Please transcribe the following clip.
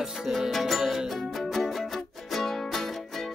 Өссін.